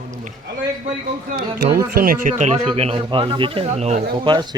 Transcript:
1446 રૂપિયાનો ભાવ જે છે નવો કપાસ.